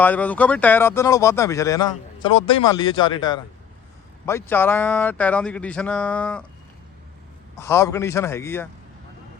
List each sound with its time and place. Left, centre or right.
0.0 s speech: centre
7.5 s speech: centre